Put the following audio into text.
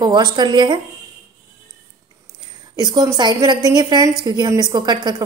को वॉश कर लिया है। इसको हम साइड में रख देंगे फ्रेंड्स, क्योंकि हमने इसको कट कर